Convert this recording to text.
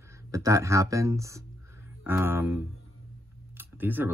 But that happens. These are